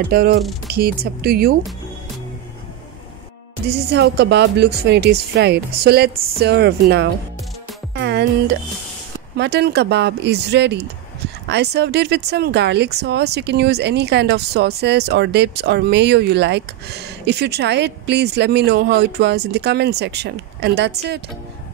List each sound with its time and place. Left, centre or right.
0.1 s speech: right
3.6 s speech: right
7.9 s music: right
9.4 s speech: right